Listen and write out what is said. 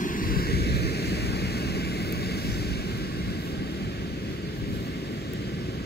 (no speech)